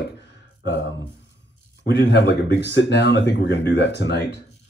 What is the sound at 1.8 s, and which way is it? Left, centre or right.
Speech, left.